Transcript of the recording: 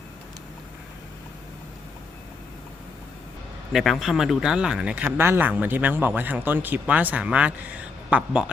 เดี๋ยวแบงค์พามาดูด้านหลังนะครับ ด้านหลังเหมือนที่แบงค์บอกไว้ทางต้นคลิปว่าสามารถปรับเบาะ